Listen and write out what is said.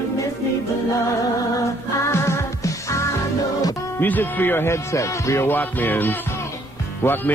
Music for your headsets, for your Walkmans. Walkman.